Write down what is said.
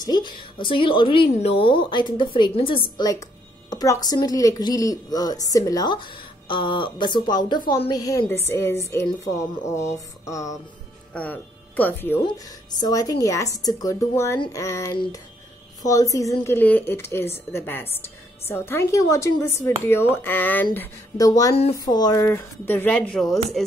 So you'll already know, I think the fragrance is like approximately like really similar, but so powder form mein hai and this is in form of perfume. So I think yes, it's a good one, and fall season ke liye it is the best. So thank you for watching this video, and the one for the red rose is